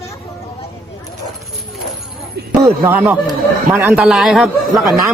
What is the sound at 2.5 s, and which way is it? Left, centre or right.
A man's voice, centre.